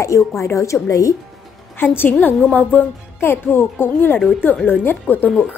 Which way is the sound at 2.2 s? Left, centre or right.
Left.